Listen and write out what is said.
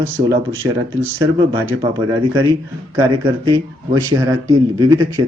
सोलापूर शहरातील सर्व भाजपा पदाधिकारी, कार्यकर्ते व शहरातील विविध क्षेत्रात.